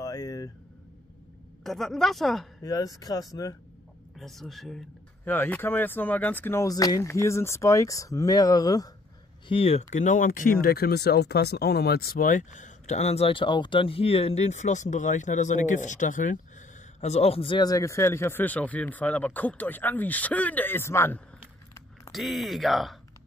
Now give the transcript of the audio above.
Geil. Das war ein Wasser. Ja, das ist krass, ne? Das ist so schön. Ja, hier kann man jetzt nochmal ganz genau sehen. Hier sind Spikes, mehrere. Hier, genau am Kiemendeckel müsst ihr aufpassen, auch nochmal zwei. Auf der anderen Seite auch. Dann hier in den Flossenbereichen hat er seine Giftstacheln. Also auch ein sehr, sehr gefährlicher Fisch auf jeden Fall. Aber guckt euch an, wie schön der ist, Mann. Digga.